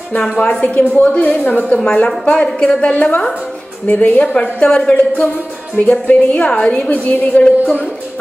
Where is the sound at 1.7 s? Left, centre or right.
Left.